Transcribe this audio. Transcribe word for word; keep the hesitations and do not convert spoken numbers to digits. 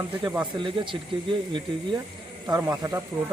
থেকে বাসে লেগে ছিটকে গিয়ে ইটে গিয়ে তার মাথাটা পুরোটা।